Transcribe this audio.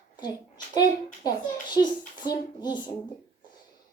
3, 4, 5, 6, 7, 8.